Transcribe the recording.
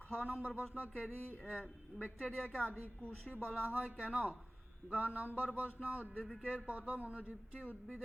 খ নম্বর প্রশ্ন, ব্যাকটেরিয়াকে আদিকোষী বলা হয় কেন? গ নম্বর প্রশ্ন, উদ্দীপকের প্রথম অণুজীবটি উদ্ভিদের।